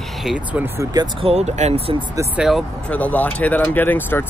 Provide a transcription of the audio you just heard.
Hates when food gets cold, and since the sale for the latte that I'm getting starts